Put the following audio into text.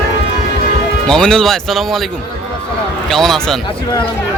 মমিনুল ভাই, আসসালামু আলাইকুম, কেমন আছেন?